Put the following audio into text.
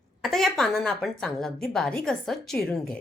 आता या पानांना आपण चांगलं अगदी बारीक असं चिरून घ्यायचं.